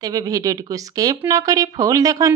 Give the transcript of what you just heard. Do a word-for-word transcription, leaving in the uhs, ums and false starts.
ତେବେ ଭିଡ଼ିଓଟିକୁ ସ୍କିପ୍ ନ କରି ଫୁଲ୍ ଦେଖନ୍ତୁ।